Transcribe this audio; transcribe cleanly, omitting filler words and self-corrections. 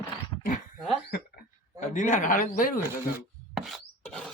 હા. દીના હારે જ ભર્યું છે તગારું.